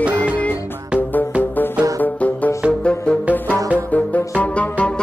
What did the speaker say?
(no speech)